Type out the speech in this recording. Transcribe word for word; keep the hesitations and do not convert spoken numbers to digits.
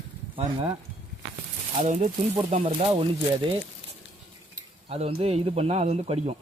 பாருங்கள், அதை வந்து துன்புறுத்தாமல் இருந்தால் ஒன்றும் செய்யாது. அதை வந்து இது பண்ணால் அது வந்து கடிக்கும்.